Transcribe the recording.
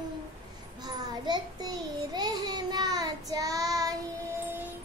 भारत ही रहना चाहिए।